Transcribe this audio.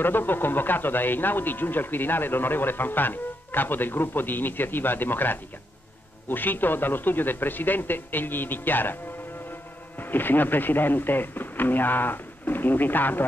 Dopo, convocato da Einaudi, giunge al Quirinale l'onorevole Fanfani, capo del gruppo di Iniziativa Democratica. Uscito dallo studio del Presidente, egli dichiara: Il signor Presidente mi ha invitato.